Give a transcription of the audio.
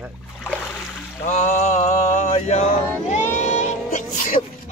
Kaya.